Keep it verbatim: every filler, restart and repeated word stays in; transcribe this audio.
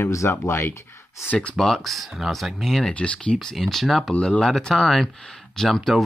It was up like six bucks, and I was like, man, it just keeps inching up a little at a time. Jumped over.